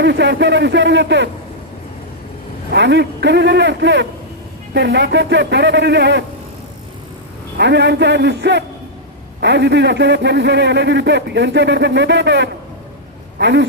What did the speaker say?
आम्ही शासनाला इशारा देतो, आम्ही कमी जरी असलो तर लाखोच्या बरोबरीने आहोत आणि आमचा हा निश्चय आज इथे असलेल्या police LID report यांच्यामार्फत नोंदवत आहोत आणि.